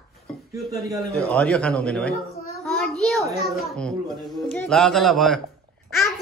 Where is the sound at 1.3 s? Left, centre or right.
Centre.